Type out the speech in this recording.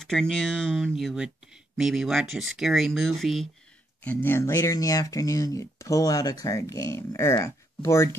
Afternoon, you would maybe watch a scary movie, and then later in the afternoon, you'd pull out a card game or a board.